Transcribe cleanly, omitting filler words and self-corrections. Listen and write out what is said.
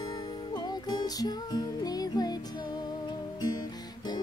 我恳求你回头。